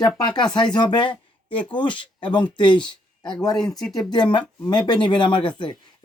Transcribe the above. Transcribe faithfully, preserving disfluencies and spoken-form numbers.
এটা পাকা সাইজ হবে একুশ এবং তেইশ। একবার ইঞ্চি টেপ দিয়ে মেপে নেবেন আমার কাছে।